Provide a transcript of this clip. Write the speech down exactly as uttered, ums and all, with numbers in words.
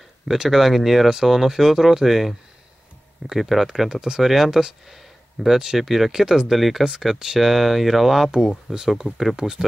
Bet čia kadangi nėra salono filtro, tai kaip ir atkrenta tas variantas. Bet šiaip yra kitas dalykas, kad čia yra lapų visokių pripūsta.